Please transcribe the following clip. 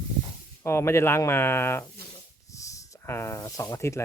ก็ไม่ได้ล้างมา2 อาทิตย์แล้ว